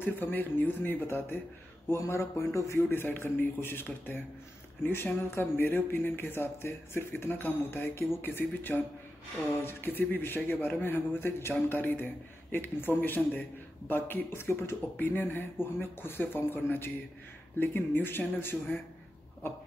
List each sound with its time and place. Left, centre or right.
0.0 s speech: left
2.0 s speech: left
2.9 s speech: left